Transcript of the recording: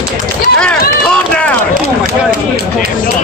Hey, calm down! Oh my God.